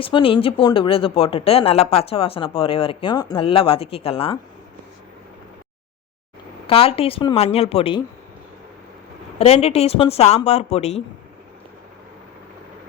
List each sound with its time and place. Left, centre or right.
0.0 s speech: left
6.7 s speech: left
9.4 s speech: left